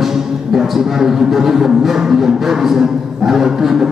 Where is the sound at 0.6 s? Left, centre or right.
Centre.